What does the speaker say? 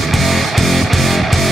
(no speech)